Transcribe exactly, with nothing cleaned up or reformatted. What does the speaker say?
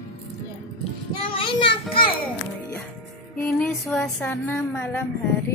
Namanya nakal. Oh iya. Ini suasana malam hari.